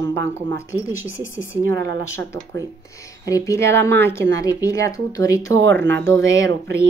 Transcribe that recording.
Un bancomat lì, dice: sì, signora, l'ha lasciato qui. Ripiglia la macchina, ripiglia tutto, ritorna dove ero prima.